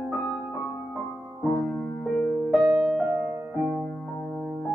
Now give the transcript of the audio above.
(no speech)